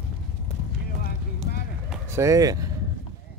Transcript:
Sí.